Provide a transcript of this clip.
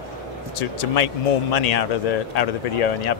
To make more money out of the video and the